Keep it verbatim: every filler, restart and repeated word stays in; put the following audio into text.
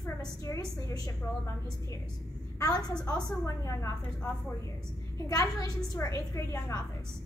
For a mysterious leadership role among his peers. Alex has also won Young Authors all four years. Congratulations to our eighth grade Young Authors.